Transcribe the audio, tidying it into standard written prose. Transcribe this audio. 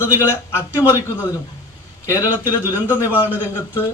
പദ്ധതികളെ അട്ടിമറിക്കുന്നതിനും കേരളത്തിലെ ദുരന്ത നിവാരണ രംഗത്ത്.